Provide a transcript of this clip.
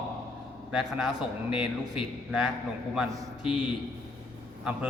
และคณะสงฆ์เนรลูกศิษย์และหลวงปู่มันที่ อำเภอ